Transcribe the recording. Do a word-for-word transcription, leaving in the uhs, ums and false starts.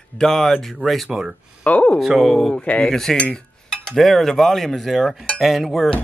Dodge race motor. Oh, okay. So You can see there, the volume is there, and we're